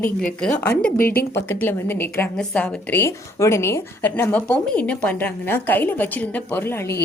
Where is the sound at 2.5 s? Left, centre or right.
Left.